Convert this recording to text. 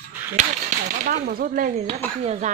Nếu mà phải các bác mà rút lên thì rất là dài.